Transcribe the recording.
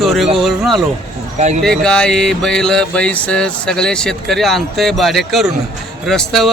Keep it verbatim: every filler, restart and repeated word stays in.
चोरेगावरून आलो. काय ते गाय, बैल, म्हैस सगळे शेतकरी आणतंय भाडे करून रस्त्यावर.